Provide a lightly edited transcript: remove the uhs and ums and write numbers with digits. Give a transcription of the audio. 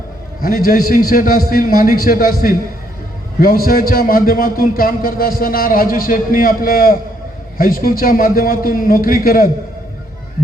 आणि जयसिंग शेठ असतील, माणिक शेठ असतील, व्यवसायाच्या माध्यमातून काम करत असताना राजू शेठनी आपल्या हायस्कूलच्या माध्यमातून नोकरी करत.